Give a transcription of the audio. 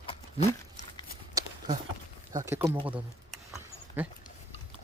응? 자, 자, 개껌 먹어 너는. 네?